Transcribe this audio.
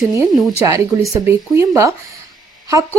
ಯೋಜನೆಯನ್ನು ಜಾರಿಗೊಳಿಸಬೇಕು ಎಂಬ ಹಕ್ಕು.